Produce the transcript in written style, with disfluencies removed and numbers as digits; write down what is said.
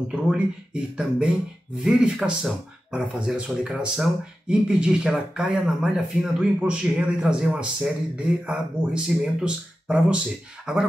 Controle e também verificação para fazer a sua declaração e impedir que ela caia na malha fina do imposto de renda e trazer uma série de aborrecimentos para você. Agora,